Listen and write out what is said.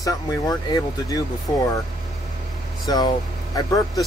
Something we weren't able to do before. So I burped the